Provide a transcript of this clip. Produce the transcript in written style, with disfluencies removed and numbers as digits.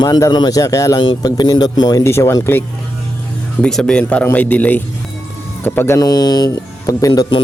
Maandar naman siya, kaya lang pag pinindot mo, hindi siya one click. Ibig sabihin, parang may delay. Kapag ganong pagpindot mo.